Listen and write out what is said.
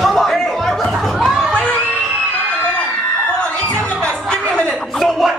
Come on, wait, hold on, it's him, guys. Give me a minute. So what?